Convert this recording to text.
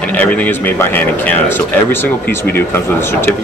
And everything is made by hand in Canada. So every single piece we do comes with a certificate.